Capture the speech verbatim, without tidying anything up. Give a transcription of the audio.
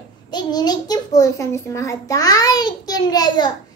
இதை நினைக்கும் போது சந்தோஷமாகத்தான் இருக்கின்றது.